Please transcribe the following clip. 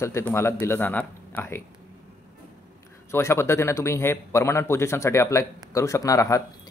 ते तुम्हाला दिलं जाणार आहे. सो अशा पद्धतीने तुम्ही हे परमनंट पोझिशनसाठी अप्लाय करू शकणार आहात.